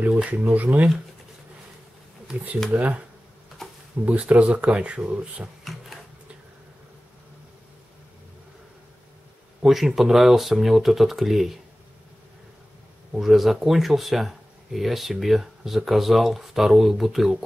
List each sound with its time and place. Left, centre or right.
0.4 s speech: right
2.7 s speech: right
4.0 s speech: right
5.6 s a sound: centre
9.6 s speech: centre
13.2 s speech: centre